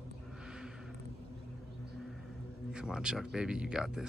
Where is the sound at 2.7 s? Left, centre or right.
Centre.